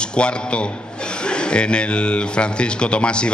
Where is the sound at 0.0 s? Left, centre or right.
Left.